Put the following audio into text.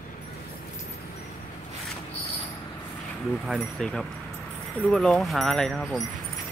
ดูพายหนุ่มเสกครับ ไม่รู้ว่าร้องหาอะไรนะครับผม